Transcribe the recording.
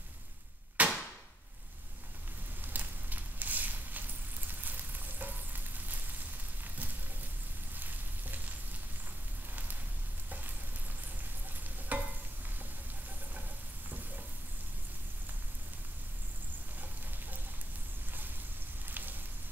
(no speech)